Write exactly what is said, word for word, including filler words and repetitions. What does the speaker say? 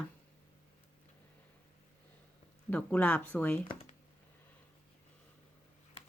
ดอกกุหลาบสวย